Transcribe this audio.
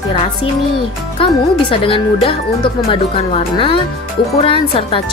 Inspirasi nih. Kamu bisa dengan mudah untuk memadukan warna, ukuran, serta